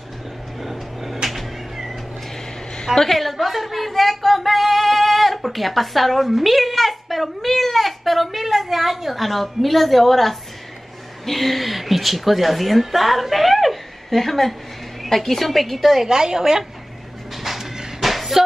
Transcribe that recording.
Ok, los voy a servir de comer porque ya pasaron miles, pero miles, pero miles de años. Ah, no, miles de horas. Mis chicos, ya es bien tarde. Déjame. Aquí hice un piquito de gallo, vean.